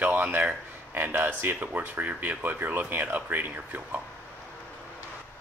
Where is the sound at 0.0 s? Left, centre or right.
Right.